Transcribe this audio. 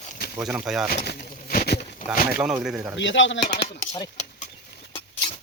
భోజనం తయారు. దానమ్మ ఎట్లా ఉన్నా వదిలేదు. సరే.